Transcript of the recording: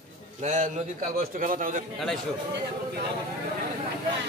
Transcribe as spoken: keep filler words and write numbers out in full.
না নদীর কাল বয়স খাবো তাহলে আড়াইশো।